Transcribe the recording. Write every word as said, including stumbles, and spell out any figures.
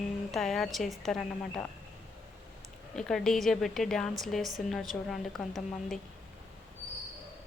తయారు చేస్తారన్నమాట. ఇక్కడ డీజే పెట్టి డాన్స్ లు వేస్తున్నారు చూడండి కొంతమంది.